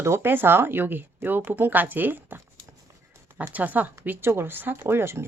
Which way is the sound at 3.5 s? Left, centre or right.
Right.